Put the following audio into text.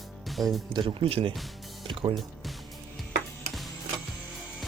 А він навіть включений. Прикольно.